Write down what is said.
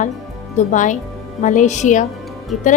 Dubai, Malaysia, ఇతర.